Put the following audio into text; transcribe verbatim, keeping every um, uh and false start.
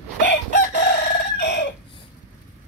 (no speech)